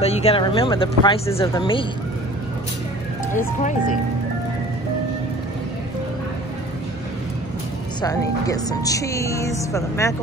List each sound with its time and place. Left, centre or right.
0.0 s speech: left
8.0 s speech: centre